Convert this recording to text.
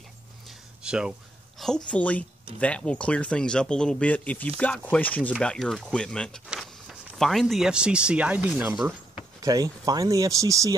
So hopefully that will clear things up a little bit. If you've got questions about your equipment, find the FCC ID number, okay? Find the FCC